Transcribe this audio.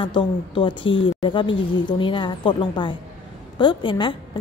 ตรงตัว T แล้วก็มีหยิกๆตรงนี้นะคะ กดลงไป ปุ๊บเห็นไหมมัน